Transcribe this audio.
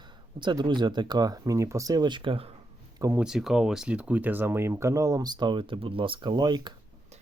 Оце, друзі, така міні-посилочка. Кому цікаво, слідкуйте за моїм каналом, ставте, будь ласка, лайк.